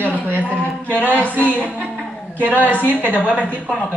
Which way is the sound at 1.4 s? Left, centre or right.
Left.